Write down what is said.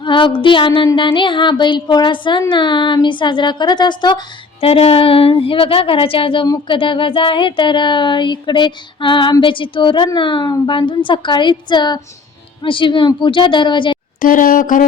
अगदी आनंदाने हा बैलपोळा सण आम्ही साजरा करत असतो. तर हे बघा, घराच्या जो मुख्य दरवाजा आहे, तर इकडे आंब्याचे तोरण बांधून सकाळीच अशी पूजा दरवाजा. तर खरं.